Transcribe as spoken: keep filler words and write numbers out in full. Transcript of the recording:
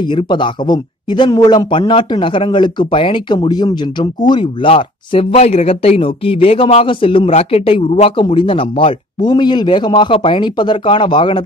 இருப்பதாகவும் இதன் மூலம் பன்னாட்டு நகரங்களுக்கு பயணிக்க முடியும் என்றும் கூறியுள்ளார். செவ்வாய் கிரகத்தை நோக்கி வேகமாக செல்லும் ராக்கெட்டை உருவாக்க முடிந்த நம்மால் பூமியில் வேகமாக பயணிப்பதற்கான வாகனத்தை